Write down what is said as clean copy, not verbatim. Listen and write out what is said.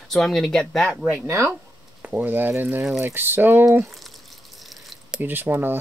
So I'm going to get that right now. Pour that in there like so. You just want to